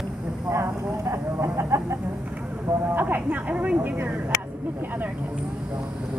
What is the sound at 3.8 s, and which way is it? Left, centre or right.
Speech, right.